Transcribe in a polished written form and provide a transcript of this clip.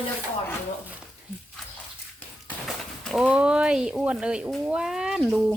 ยังอ่อนอยู่เนาะ โอ้ยอ้วนเอ้ยอ้วนดู